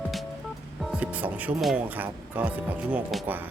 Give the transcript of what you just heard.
12 ชั่วโมงครับ ก็ 12 ชั่วโมงกว่า